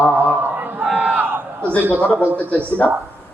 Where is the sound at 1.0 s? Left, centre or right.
Right.